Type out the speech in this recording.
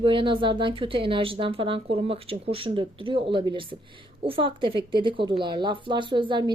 Böyle nazardan, kötü enerjiden falan korunmak için kurşun döktürüyor olabilirsin. Ufak tefek dedikodular, laflar, sözler.